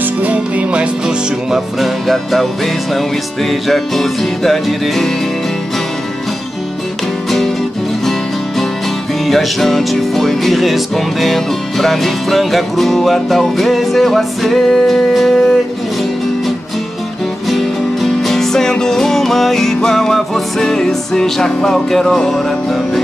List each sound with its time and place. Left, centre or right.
0.2 s music: right
1.0 s music: centre
7.2 s music: centre
9.2 s music: centre
17.5 s music: centre